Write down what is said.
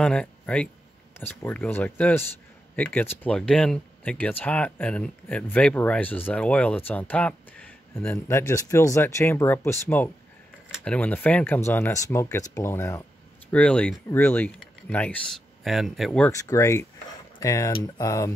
On it, right? This board goes like this. It gets plugged in, it gets hot, and it vaporizes that oil that's on top. And then that just fills that chamber up with smoke. And then when the fan comes on, that smoke gets blown out. It's really, really nice. And it works great. And